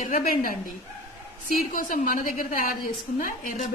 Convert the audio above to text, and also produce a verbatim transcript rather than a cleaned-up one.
ఎర్రబెండ అండి. సీడ్ కోసం మన దగ్గర తయారు చేసుకున్న ఎర్ర.